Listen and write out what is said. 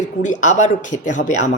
কুড়ি আবারও খেতে হবে আমাকে।